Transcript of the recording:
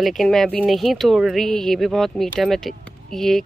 लेकिन मैं अभी नहीं तोड़ रही। ये भी बहुत मीठा, मैं ये।